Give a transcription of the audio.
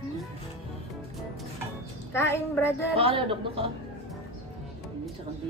Kain, brother. Paano, dokdok ka? Hindi sa.